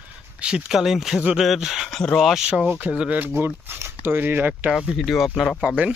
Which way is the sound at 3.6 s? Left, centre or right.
Right.